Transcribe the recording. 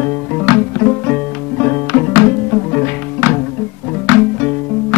(no speech)